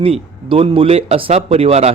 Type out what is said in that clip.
दोन मुले असा परिवार आहे.